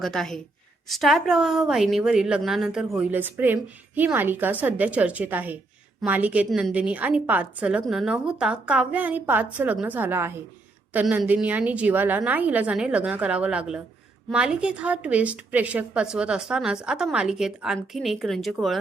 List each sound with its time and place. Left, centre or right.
0.0 s a woman's voice: centre